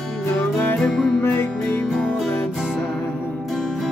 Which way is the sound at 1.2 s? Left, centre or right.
Left.